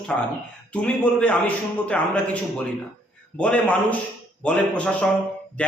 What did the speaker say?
তুমি বলবে আমি শুনবো, আমরা কিছু বলি না। বলে মানুষ, বলে প্রশাসন।